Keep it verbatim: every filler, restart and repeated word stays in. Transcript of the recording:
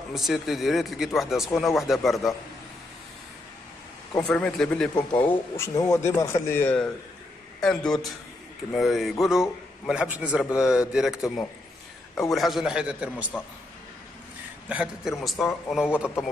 مسيت les durettes، لقيت واحدة سخونة وواحدة باردة، confirmيت لي بلي pompe à eau. وشنو هو؟ ديما نخلي un doute كما يقولوا، ما نحبش نزرب directement. أول حاجة نحيت الترموستا، نحيت الترموستا ونوضت.